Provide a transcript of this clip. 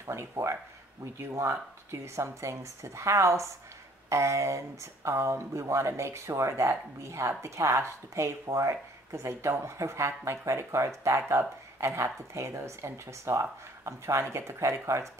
24. We do want to do some things to the house, and we want to make sure that we have the cash to pay for it, because I don't want to rack my credit cards back up and have to pay those interest off. I'm trying to get the credit cards